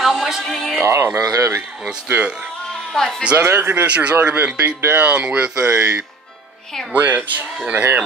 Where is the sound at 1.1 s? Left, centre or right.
Right.